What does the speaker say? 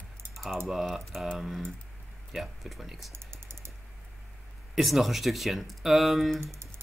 Aber ja, wird wohl nichts. Ist noch ein Stückchen.